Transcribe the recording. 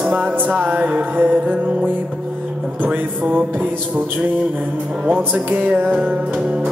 My tired head and weep and pray for peaceful dreaming once again.